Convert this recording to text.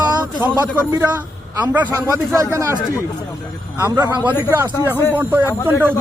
সংবাদকর্মীরা, আমরা সাংবাদিকরা এখানে আসছি, আমরা সাংবাদিকরা আসছি, এখন পর্যন্ত একজনটা।